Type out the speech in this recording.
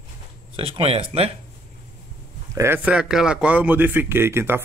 Vocês conhecem, né? Essa é aquela qual eu modifiquei. Quem tá